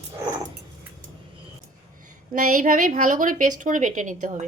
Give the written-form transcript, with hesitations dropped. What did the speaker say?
না, এইভাবেই ভালো করে পেস্ট করে বেটে নিতে হবে।